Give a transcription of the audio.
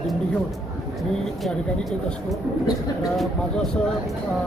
दिंडी घेऊन मी या ठिकाणी येत असतो. तर माझं असं.